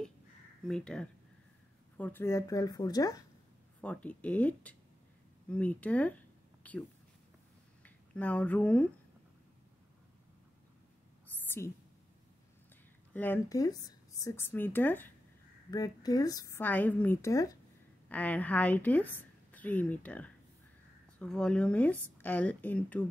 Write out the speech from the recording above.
meter. 4 3 are 12, 4 ja 48 meter cube. Now room C, length is 6 meter, width is 5 meter and height is 3 meter. So volume is L into